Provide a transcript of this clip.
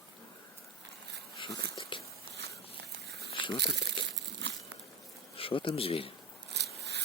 Що там таке? Що там таке? Що там, звірі?